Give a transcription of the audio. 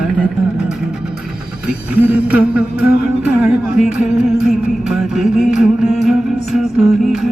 ദിക്ർ പൊങ്ങും രാത്രികൾ നിമ്മതിലുണരും സുബുഹികൾ.